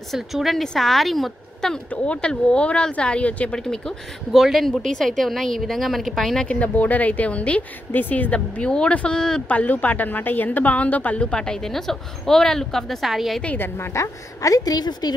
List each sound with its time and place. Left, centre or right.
0.1 s speech: centre
1.9 s speech: centre
6.4 s speech: centre
13.6 s a woman's voice: left